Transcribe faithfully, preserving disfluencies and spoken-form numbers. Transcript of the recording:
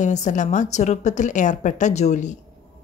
വസല്ലമ ചെറുപ്പത്തിൽ ഏർപ്പെട്ട ജോലി?